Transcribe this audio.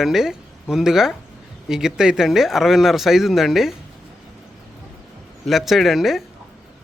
అండి. ముందుగా ఈ గిత్త అయితే అండి 60.5 సైజు ఉందండి. లెఫ్ట్ సైడ్ అండి.